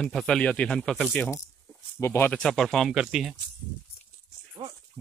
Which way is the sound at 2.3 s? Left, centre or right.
Centre.